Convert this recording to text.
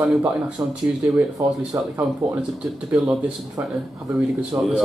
I knew back in action on Tuesday, we at Farsley Celtic. How important is it to build on this and try to have a really good start? Yeah,